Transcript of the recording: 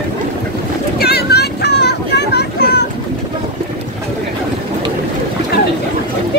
Go Michael! Go Michael!